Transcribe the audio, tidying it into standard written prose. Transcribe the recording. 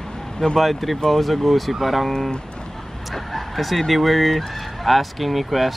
Na bad trip ako sa GoSee, parang kasi they were asking me questions.